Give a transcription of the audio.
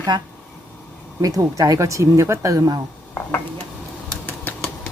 คะ ไม่ถูกใจก็ชิมเดี๋ยวก็เติมเอา